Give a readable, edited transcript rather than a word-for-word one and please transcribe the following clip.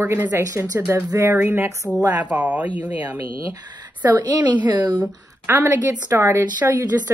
Organization to the very next level, you feel me? So anywho, I'm gonna get started, show you just